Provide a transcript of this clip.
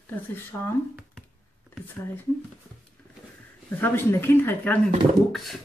Das ist Charme, das Zeichen. Das habe ich in der Kindheit gerne geguckt.